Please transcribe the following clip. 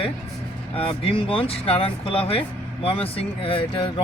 ভীমগঞ্জ নারায়ণখোলা হয়ে ময়মনসিংহ, এটা।